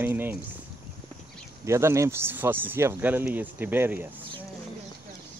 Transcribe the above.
Many names. The other name for Sea of Galilee is Tiberias.